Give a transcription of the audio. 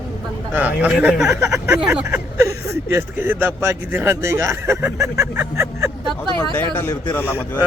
ಬಂದ. ಎಷ್ಟು ಕೆಜಿ ದಪ್ಪ ಹಾಕಿದ್ದೀರ ಅಂತ ಈಗ? ದಪ್ಪ. ಡಯಟ್ ಅಲ್ಲಿ ಇರ್ತೀರಲ್ಲ ಮದುವೆ.